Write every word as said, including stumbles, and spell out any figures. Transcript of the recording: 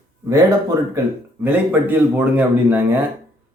வேடப் பொருட்கள் விலைப்பட்டியல் போடுங்க அப்படின்னாங்க.